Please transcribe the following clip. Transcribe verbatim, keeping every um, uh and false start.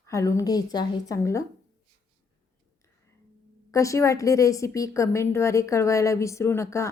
हलवून घ्यायचं आहे चांगलं. कशी वाटली रेसिपी कमेंटद्वारे कळवायला विसरू नका.